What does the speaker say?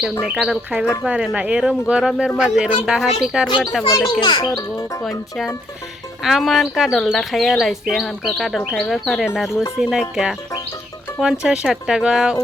কেমনে কাডল খাইবার পারে না। এরম গরমের মাঝে এরম ডাহাতি কারবারটা বলে কেউ করবো পঞ্চান। আমার কাডলটা খাইয়া লাইছে, এখন কাডল খাইবার পারে না, লুচি নাইকা 50-60 টাকা।